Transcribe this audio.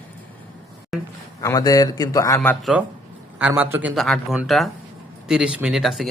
আমাদের কিন্তু আর মাত্র কিন্তু 8 ঘন্টা 30 মিনিট আছে।